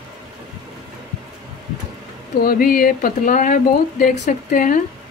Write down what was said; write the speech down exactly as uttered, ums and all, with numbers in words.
तो अभी ये पतला है बहुत, देख सकते हैं।